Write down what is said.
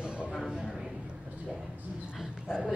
Yeah.